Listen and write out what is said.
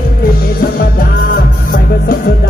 ที่ไม่ธรรมดาไม่ผสมโซดา